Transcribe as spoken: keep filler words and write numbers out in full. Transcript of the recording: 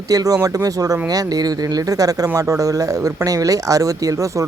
ஏழு ரூபா மட்டுமே சொல்கிறோமுங்க. இந்த இருபத்தி ரெண்டு லிட்டர் கறக்கிற மாட்டோட விலை, விற்பனை விலை அறுபத்தி ஏழு ரூபா சொல்கிறோம்.